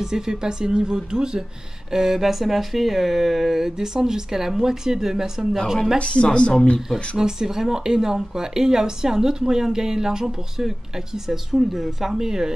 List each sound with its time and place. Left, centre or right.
0.0 s speech: centre
5.9 s speech: left
6.9 s speech: centre